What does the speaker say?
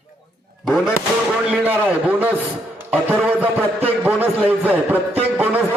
Bonus कोण लिहिणार आहे? बोनस अथर्वचा प्रत्येक बोनस लिहायचा आहे. प्रत्येक बोनस.